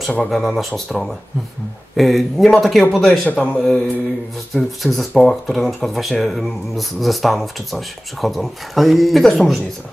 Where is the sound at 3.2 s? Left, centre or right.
Left.